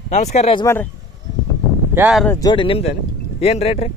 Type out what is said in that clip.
ನಮಸ್ಕಾರ ರೀ ಯಜಮಾನ್ರಿ. ಯಾರು ಜೋಡಿ ನಿಮ್ದೇನು? ಏನು ರೇಟ್ ರೀ?